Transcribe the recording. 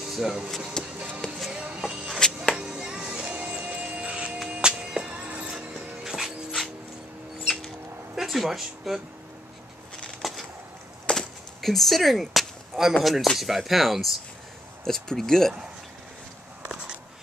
So not too much, but considering I'm 165 pounds, that's pretty good.